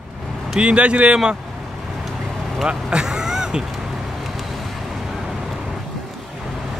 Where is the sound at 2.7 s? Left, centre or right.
Right.